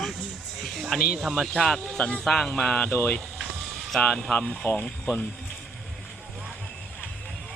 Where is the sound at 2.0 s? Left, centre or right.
Left.